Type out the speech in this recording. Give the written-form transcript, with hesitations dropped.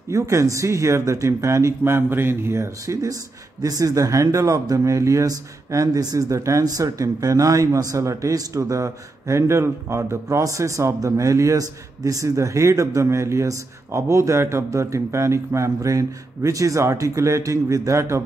You can see here the tympanic membrane here. See this? This is the handle of the malleus and this is the tensor tympani muscle attached to the handle or the process of the malleus. This is the head of the malleus above that of the tympanic membrane, which is articulating with that of